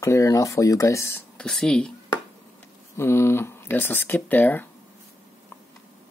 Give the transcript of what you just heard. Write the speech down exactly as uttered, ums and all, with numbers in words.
Clear enough for you guys to see. Mm, there's a skip there.